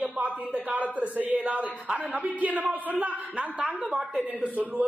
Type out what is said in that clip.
பார்த்து இந்த காலத்துல செய்ய இயலாது. ஆனா நபிக்கு என்னமா சொன்னா நான் தாங்க மாட்டேன் என்று சொல்லுவது.